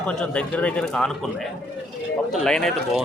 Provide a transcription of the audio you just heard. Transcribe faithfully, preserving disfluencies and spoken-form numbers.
కొంచెం దగ్గర దగ్గర ఆనుకున్నాయి, కాకపోతే లైన్ అయితే బాగుంది.